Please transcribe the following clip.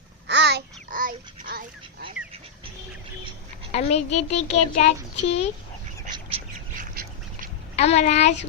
আয় আয় আয় আয়। আমি যেদিকে যাচ্ছি আমার হাঁস।